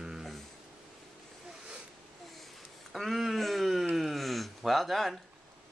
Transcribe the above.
Well done.